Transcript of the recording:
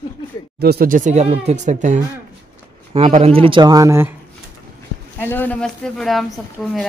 दोस्तों जैसे कि आप लोग देख सकते हैं यहाँ पर अंजलि चौहान है। हेलो नमस्ते प्रणाम सबको मेरा।